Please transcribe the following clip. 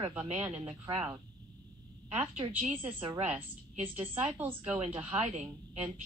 Of a man in the crowd. After Jesus' arrest, his disciples go into hiding, and